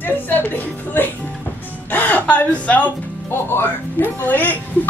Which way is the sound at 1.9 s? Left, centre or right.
Left.